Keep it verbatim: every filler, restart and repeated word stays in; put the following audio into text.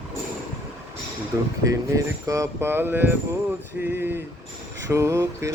দুঃখিনীর কপালে বুঝি সুখ।